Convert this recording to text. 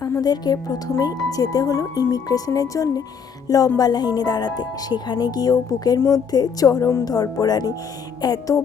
আমাদেরকে প্রথমেই যেতে হলো ইমিগ্রেশনের জন্যে লম্বা লাইনে দাঁড়াতে। সেখানে গিয়েও বুকের মধ্যে চরম ধড়পড়ানি, এত।